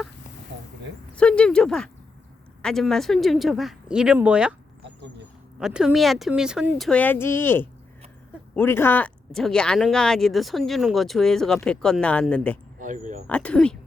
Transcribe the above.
아, 그래? 손 좀 줘봐. 아줌마 손 좀 줘봐. 이름 뭐야? 아톰이요. 어, 투미야, 투미 손 줘야지. 우리 저기 아는 강아지도 손 주는 거 조회수가 100건 나왔는데. 아이고야. 아토미.